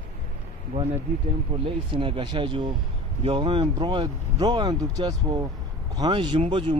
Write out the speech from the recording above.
گوانا دی ٹائم پو لے سینا گشا جو۔ بیوغلانگ بروق انگ دوک چس پو کھوانگ ژِمبو جو۔